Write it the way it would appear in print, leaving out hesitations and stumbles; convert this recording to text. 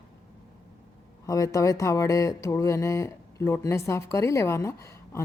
હવે તવેથા વડે થોડું એને લોટને સાફ કરી લેવાનો.